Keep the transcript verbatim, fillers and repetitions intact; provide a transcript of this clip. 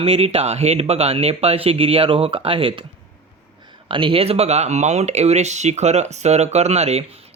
रिटा हे बघा नेपाळचे गिर्यारोहक आहेत. आणि हेच बघा माउंट एव्हरेस्ट शिखर सर करणारे.